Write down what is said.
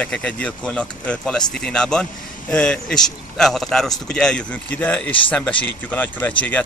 Gyerekeket gyilkolnak Palesztinában, és elhatároztuk, hogy eljövünk ide, és szembesítjük a nagykövetséget.